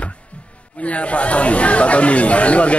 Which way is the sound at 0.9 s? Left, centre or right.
Left.